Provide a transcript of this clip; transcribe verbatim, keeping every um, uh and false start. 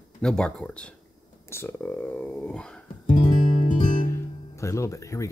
No bar chords. So play a little bit. Here we go.